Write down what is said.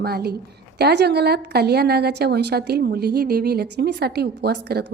आली. त्या जंगलात कालिया नागाच्या वंशातील मुलीही देवी लक्ष्मीसाठी उपवास करत.